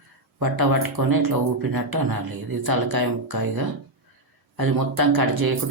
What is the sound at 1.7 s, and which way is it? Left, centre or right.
Speech, right.